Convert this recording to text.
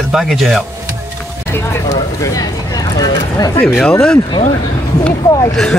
The baggage out. Here we are then.